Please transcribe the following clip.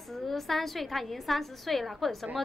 13岁，他已经30岁了，或者什么。